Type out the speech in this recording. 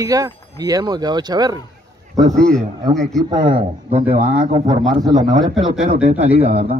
Liga Guillermo Delgado Chaverri. Pues sí, es un equipo donde van a conformarse los mejores peloteros de esta liga, ¿verdad?